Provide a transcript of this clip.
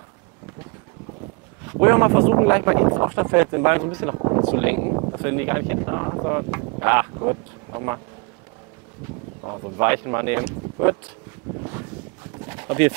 Ruhig auch mal versuchen, gleich mal ins Aufschlagfeld den Ball so ein bisschen nach unten zu lenken, dass wir den gar nicht hinten haben, sondern, ach gut, nochmal. So einen weichen mal nehmen. Gut. Hab hier